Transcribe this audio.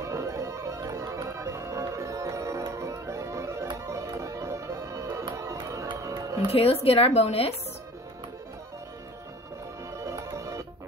Okay, let's get our bonus.